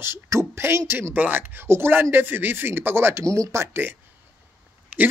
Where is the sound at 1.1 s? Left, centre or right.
Right.